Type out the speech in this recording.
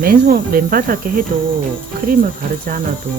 맨바닥에 해도 크림을 바르지 않아도.